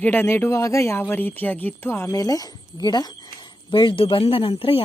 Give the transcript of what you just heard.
ಗಿಡ ನೆಡುವಾಗ ಯಾವ ರೀತಿಯಾಗಿತ್ತು, ಆಮೇಲೆ ಗಿಡ ಬೆಳೆದು ಬಂದ ನಂತರ.